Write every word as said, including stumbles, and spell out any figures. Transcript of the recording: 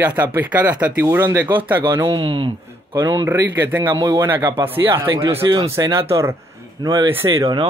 Hasta pescar hasta tiburón de costa con un, con un reel que tenga muy buena capacidad, hasta inclusive un Senator nueve cero, ¿no?